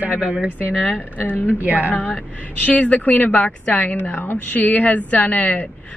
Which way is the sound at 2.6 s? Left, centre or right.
Left.